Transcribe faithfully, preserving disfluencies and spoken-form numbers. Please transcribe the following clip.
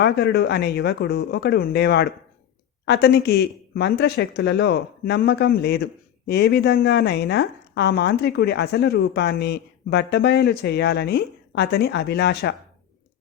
ప్రభాకరుడు అనే యువకుడు ఒకడు ఉండేవాడు. అతనికి మంత్రశక్తులలో నమ్మకం లేదు. ఏ విధంగానైనా ఆ మాంత్రికుడి అసలు రూపాన్ని బట్టబయలు చేయాలని అతని అభిలాష.